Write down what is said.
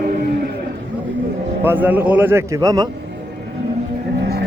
Pazarlık olacak gibi ama.